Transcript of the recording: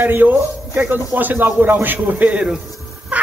Interior, por que é que eu não posso inaugurar um chuveiro?